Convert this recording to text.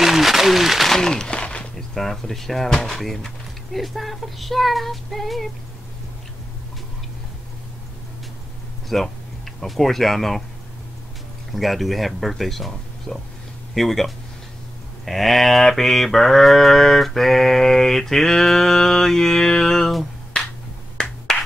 Hey, hey. It's time for the shout outs, baby. It's time for the shout outs, baby. So, of course, y'all know I gotta do the happy birthday song. So, here we go. Happy birthday to you.